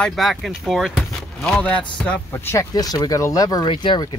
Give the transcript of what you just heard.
Back and forth and all that stuff. But check this, so we got a lever right there. We can